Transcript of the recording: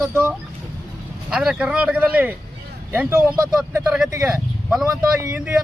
ಆದರೆ ಕರ್ನಾಟಕದಲ್ಲಿ 8, 9, 10ನೇ ತರಗತಿಗೆ ಬಲವಂತವಾಗಿ ಹಿಂದಿ.